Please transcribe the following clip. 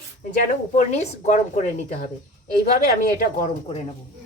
যেন উপর নিচ গরম করে নিতে হবে। এইভাবে আমি এটা গরম করে নেব।